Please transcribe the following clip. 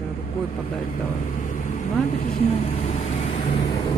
Рукой подать до набережной.